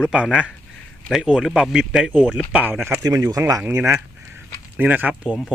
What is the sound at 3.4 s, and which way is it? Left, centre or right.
Speech, right.